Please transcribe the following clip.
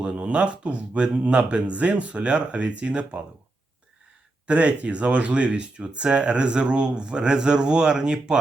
Нафту на бензин, соляр, авіаційне паливо. Третій за важливістю — це резервуарні.